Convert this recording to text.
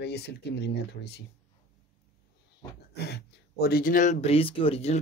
ये सिल्की मरीना है थोड़ी सी। ओरिजिनल ब्रीज की ओरिजिनल।